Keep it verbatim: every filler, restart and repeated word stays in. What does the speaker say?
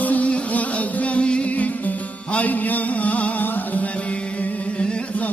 Beni, hain yar beni.